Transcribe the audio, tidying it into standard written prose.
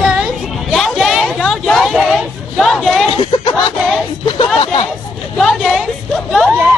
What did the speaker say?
Yes, James! Go, James! Go, James! Go, James! Go, James! Go, James! Go, James!